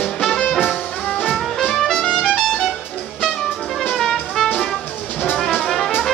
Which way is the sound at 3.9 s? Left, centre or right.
Centre.